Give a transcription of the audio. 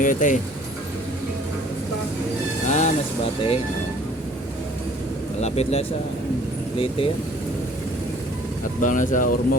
Te. Ah, Masbate. Oh. Malapit lang sa Leyte yan. At na sa Ormoc.